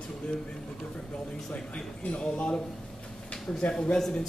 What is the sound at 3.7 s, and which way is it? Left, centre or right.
Speech, left.